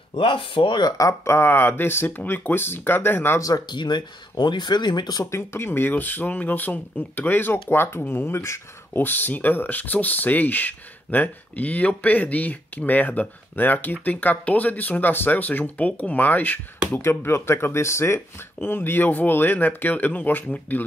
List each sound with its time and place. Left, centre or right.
0.1 s speech: left
0.9 s speech: left
1.3 s speech: left
3.3 s speech: left
3.6 s speech: left
5.2 s speech: left
17.0 s speech: left
18.6 s speech: left